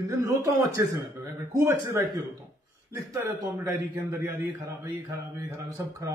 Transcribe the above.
दिन रोता हूँ अच्छे से, मैं खूब अच्छे से बैठ के रोता हूँ, लिखता रहता हूँ अपनी डायरी के अंदर, यार ये खराब है, ये खराब है, ये खराब है, सब खराब।